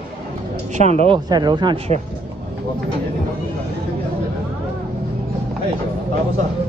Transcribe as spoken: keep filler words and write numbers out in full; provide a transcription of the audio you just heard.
上楼，在楼上吃。太小了，搭不上。